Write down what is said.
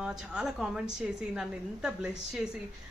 చాలా కామెంట్స్ చేసి నన్ను ఎంత బ్లెస్ చేసి.